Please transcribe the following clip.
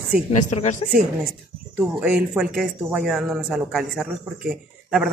Sí. ¿Néstor Garcés? Sí, Néstor. Él fue el que estuvo ayudándonos a localizarlos porque la verdad.